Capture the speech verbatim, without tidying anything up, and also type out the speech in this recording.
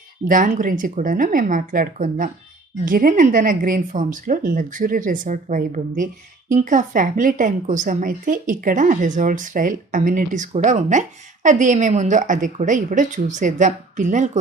దాని గురించి కూడాను మేము మాట్లాడుకుందాం. గిరినందన గ్రీన్ ఫార్మ్స్లో luxury resort vibe ఉంది. ఇంకా ఫ్యామిలీ టైం కోసం అయితే ఇక్కడ resort style amenities కూడా ఉన్నాయి. అది ఏమేమి ఉందో అది కూడా ఇప్పుడు చూసేద్దాం. పిల్లల.